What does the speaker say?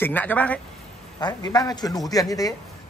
Chỉnh lại cho bác ấy. Đấy, vì bác ấy chuyển đủ tiền như thế.